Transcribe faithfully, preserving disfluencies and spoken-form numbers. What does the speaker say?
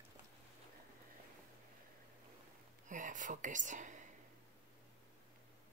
Look at that focus.